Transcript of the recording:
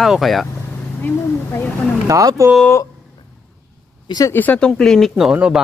Tao kaya? May mumu kayo ko naman. Tao po! Isa tong clinic noon o ba?